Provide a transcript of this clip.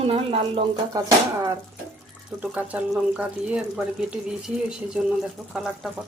না, লাল লঙ্কা কাঁচা আর দুটো কাঁচা লঙ্কা দিয়ে একবারে বেটে দিয়েছি, সেই জন্য দেখো কালারটা কত।